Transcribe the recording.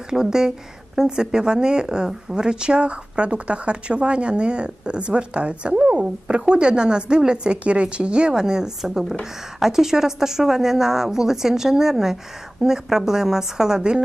Людей. В принципі, вони в речах, в продуктах харчування не звертаються. Ну, приходять до нас, дивляться, які речі є, вони себе беруть. А ті, що розташовані на вулиці Інженерної, у них проблема з холодильником.